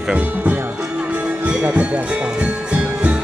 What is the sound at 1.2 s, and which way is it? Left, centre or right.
Music, right.